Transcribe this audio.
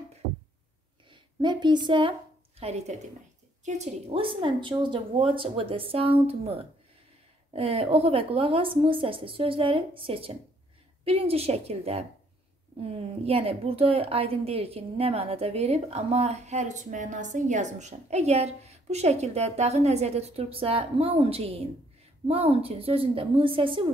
Map isə xəritə deməkdir. Keçirik. Listen and choose the words with the sound M. Oxu və qulaq as, M səsli sözləri seçin. Birinci şəkildə, yəni burada aydın deyil ki, nə mənada verib, amma hər üç mənasını yazmışam. Əgər bu şəkildə dağı nəzərdə tutulubsa, mountain. Mountain sözündə M səsi.